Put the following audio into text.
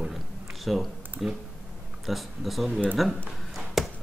So yep, that's all, we are done.